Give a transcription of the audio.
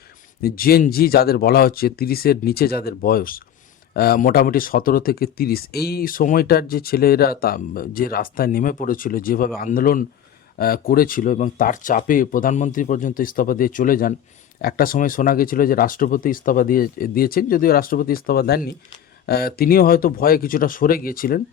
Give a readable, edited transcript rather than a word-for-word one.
Gen জি যাদের বলা হচ্ছে, 30-এর নিচে যাদের বয়স, মোটামুটি 17 থেকে 30, এই সময়টার যে ছেলেরা যে রাস্তায় নেমে পড়েছিল, যেভাবে আন্দোলন করেছিল এবং তার চাপে প্রধানমন্ত্রী পর্যন্ত ইস্তফা দিয়ে চলে যান। একটা সময় শোনা গেছিলো যে রাষ্ট্রপতি ইস্তফা দিয়েছেন, যদিও রাষ্ট্রপতি ইস্তফা দেননি, তিনিও হয়তো ভয়ে কিছুটা সরে গিয়েছিলেন।